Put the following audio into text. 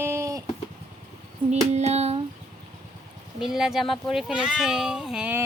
বিল্লা বিল্লা জামা পরে ফেলেছে। হ্যাঁ।